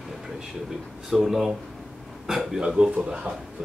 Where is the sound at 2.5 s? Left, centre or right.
Centre.